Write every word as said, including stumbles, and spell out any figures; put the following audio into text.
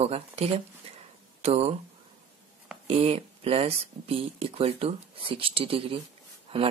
होगा, ठीक है। तो A plus B equal to sixty degree हमारा।